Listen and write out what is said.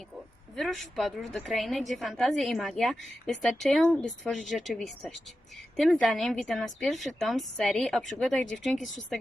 Wyrusz w podróż do krainy, gdzie fantazja i magia wystarczają, by stworzyć rzeczywistość. Tym zdaniem wita nas pierwszy tom z serii o przygodach dziewczynki z szóstego.